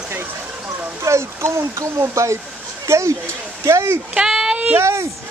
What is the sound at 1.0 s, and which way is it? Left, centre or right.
Speech, right.